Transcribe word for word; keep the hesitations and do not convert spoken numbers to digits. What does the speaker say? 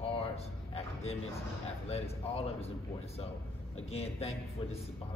Arts, academics, athletics, all of it is important. So again, thank you for this.